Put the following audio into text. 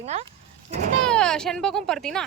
இந்த செண்பகம் பார்த்தீங்கன்னா.